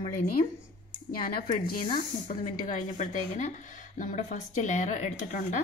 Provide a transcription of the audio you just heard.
നമ്മളിനി ഞാൻ ഫ്രിഡ്ജിൽ നിന്ന് 30 മിനിറ്റ് കഴിഞ്ഞപ്പോഴത്തേക്കിന് നമ്മുടെ ഫസ്റ്റ് ലെയർ എടുത്തിട്ടുണ്ട്.